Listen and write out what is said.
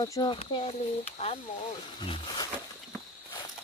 Cho cái li phá mồ.